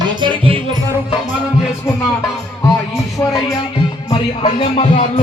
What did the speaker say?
ఒకరికి ఒకరు ప్రమాణం చేసుకున్న ఆ ఈశ్వరయ్య మరి అంజమ్మ గారు.